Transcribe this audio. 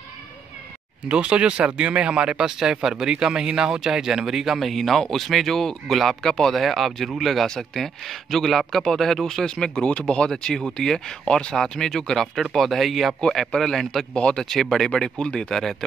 दोस्तों जो सर्दियों में हमारे पास चाहे फरवरी का महीना हो चाहे जनवरी का महीना हो, उसमें जो गुलाब का पौधा है आप ज़रूर लगा सकते हैं। जो गुलाब का पौधा है दोस्तों, इसमें ग्रोथ बहुत अच्छी होती है और साथ में जो ग्राफ्टेड पौधा है ये आपको अप्रैल एंड तक बहुत अच्छे बड़े बड़े फूल देता रहता है।